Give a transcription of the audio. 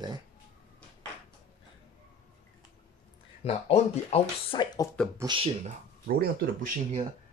There. Now on the outside of the bushing, rolling onto the bushing here,